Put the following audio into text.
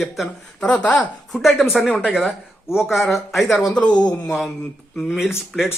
చెప్తాను. తర్వాత food items అన్నీ ఉంటాయి కదా, ఒక 500-600 మీల్స్ ప్లేట్స్.